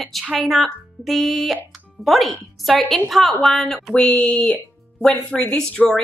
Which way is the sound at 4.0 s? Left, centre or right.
Centre.